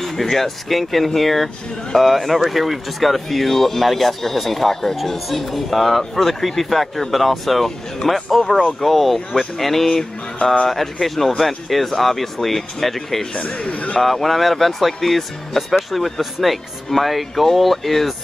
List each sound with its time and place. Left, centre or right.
0.0 s speech: centre
13.3 s speech: left
14.0 s speech: centre